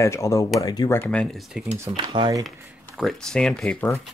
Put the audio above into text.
Although what I do recommend is taking some high grit sandpaper.